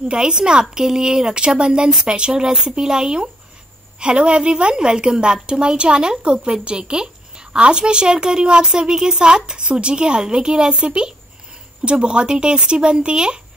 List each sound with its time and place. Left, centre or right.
0.1 s a woman's voice: centre